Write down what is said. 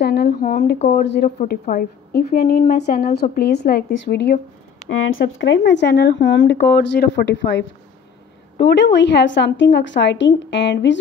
Channel Home Decor 045. If you are new in my channel, so please like this video and subscribe my channel Home Decor 045. Today we have something exciting and